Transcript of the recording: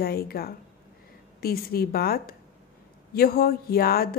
जाएगा। तीसरी बात, यह याद।